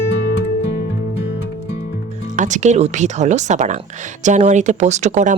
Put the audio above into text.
আজকের উদ্ভিদ হলো সাবারাং। জানুয়ারিতে পোস্ট করা।